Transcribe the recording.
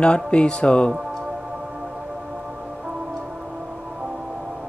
Not be so.